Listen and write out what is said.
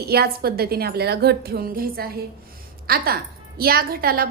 याच पद्धतीने आपल्याला घट ठेवून घ्यायचा आहे. आता या घटाला.